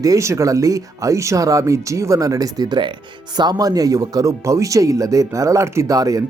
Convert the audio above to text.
ವಿದೇಶಗಳಲ್ಲಿ ಐಷಾರಾಮಿ ಜೀವನ ನಡೆಸ್ತಿದ್ರೆ ಸಾಮಾನ್ಯ ಯುವಕರು ಭವಿಷ್ಯ ಇಲ್ಲದೆ ನರಳಾಡ್ತಿದ್ದಾರೆ ಅಂತ.